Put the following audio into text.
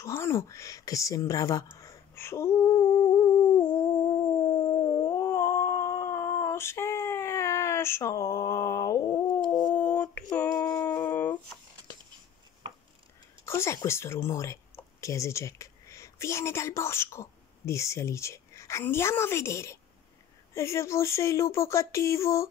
Suono che sembrava Cos'è questo rumore? Chiese Jack. Viene dal bosco, disse Alice. Andiamo a vedere. E se fosse il lupo cattivo?